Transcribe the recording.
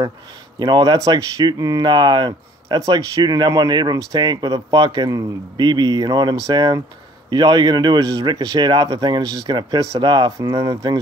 You know, that's like shooting an M1 Abrams tank with a fucking BB, you know what I'm saying? All you're gonna do is just ricochet it off the thing and it's just gonna piss it off, and then the thing's